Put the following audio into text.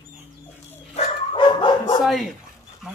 Isso aí.